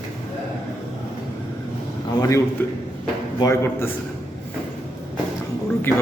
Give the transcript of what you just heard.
আমারই উঠতে ভয় করতেছে। গরু কীভাবে।